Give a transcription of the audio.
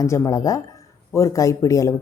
காஞ்ச மிளகா, ஒரு கைப்பிடி அளவு.